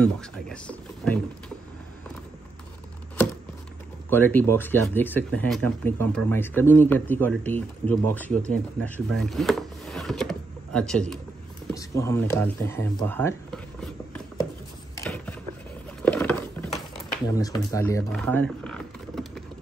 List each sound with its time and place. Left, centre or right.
0.0 s speech: centre
4.1 s speech: centre
11.7 s a sound: centre
17.4 s speech: centre